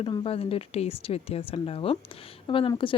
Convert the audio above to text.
ഇടുമ്പോൾ അതിന്റെ ഒരു ടേസ്റ്റ് വ്യത്യാസം ഉണ്ടാവും. അപ്പോൾ നമുക്ക്.